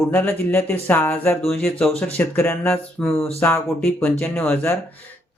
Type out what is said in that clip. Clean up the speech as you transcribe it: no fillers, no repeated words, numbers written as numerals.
बुलढाणा जिल्ह्यातील 6264 शेतकऱ्यांना 6,95,000.